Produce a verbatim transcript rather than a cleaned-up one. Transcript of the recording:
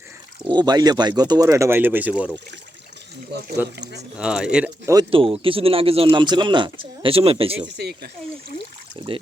ও বাইলে পাই, গতবারও একটা বাইলে পাইছে বড়। হ্যাঁ, এর ওই তো কিছুদিন আগে যখন নামছিলাম না, সেই সময় পাইছো। দে।